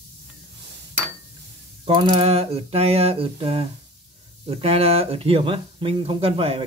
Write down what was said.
Còn ớt này là ớt hiểm á, mình không cần phải.